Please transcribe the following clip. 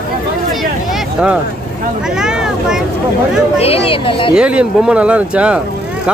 Alien பொம்மை நல்லா இருந்துச்சா?